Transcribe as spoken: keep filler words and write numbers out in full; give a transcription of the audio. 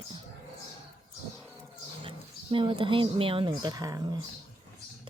แม่ว่าจะให้แมวหนึ่งกระถางไง